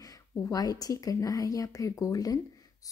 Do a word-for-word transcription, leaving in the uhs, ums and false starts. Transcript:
White ही करना है या फिर गोल्डन।